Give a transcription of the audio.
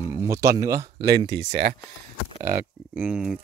Một tuần nữa lên thì sẽ.